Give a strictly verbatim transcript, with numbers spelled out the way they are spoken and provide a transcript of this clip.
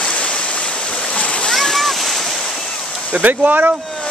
The big water?